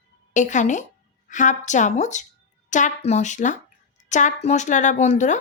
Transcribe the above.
এখানে হাফ চামচ চাট মশলা। চাট মশলাটা বন্ধুরা।